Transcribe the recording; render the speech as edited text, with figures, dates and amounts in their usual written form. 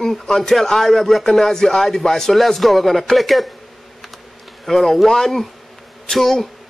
Until iReb recognizes your iDevice. So let's go. We're going to click it. I'm going to 1, 2.